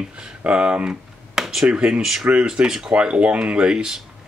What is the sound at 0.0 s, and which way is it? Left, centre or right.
Speech, right.